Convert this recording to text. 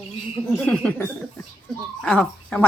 เอ้า ทำไม